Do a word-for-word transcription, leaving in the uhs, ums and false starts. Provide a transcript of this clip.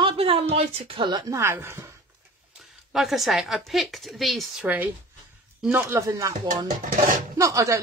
Start with our lighter colour now. Like I say, I picked these three. Not loving that one. Not I don't